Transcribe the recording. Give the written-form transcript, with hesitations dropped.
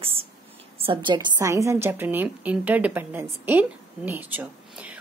Subject science and chapter name Interdependence in Nature.